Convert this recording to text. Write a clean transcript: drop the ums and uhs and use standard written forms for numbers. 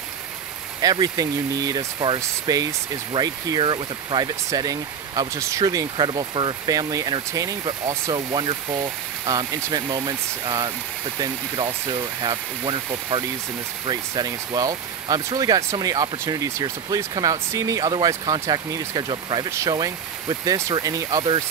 Everything you need as far as space is right here with a private setting, which is truly incredible for family entertaining, but also wonderful intimate moments. But then you could also have wonderful parties in this great setting as well. It's really got so many opportunities here, so please come out, see me. Otherwise, contact me to schedule a private showing with this or any other.